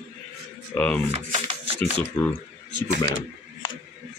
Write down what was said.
Stencil for Superman.